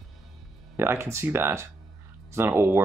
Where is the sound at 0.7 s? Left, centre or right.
Right.